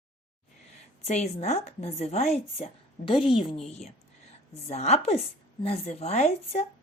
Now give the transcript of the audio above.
Цей знак називається дорівнює. Запис називається